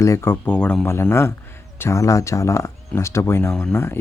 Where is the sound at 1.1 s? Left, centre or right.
Left.